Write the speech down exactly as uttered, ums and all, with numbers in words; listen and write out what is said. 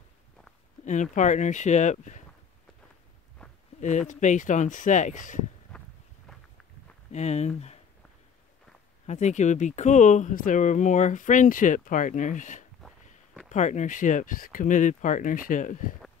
In a partnership, it's based on sex. And I think it would be cool if there were more friendship partners, partnerships, committed partnerships.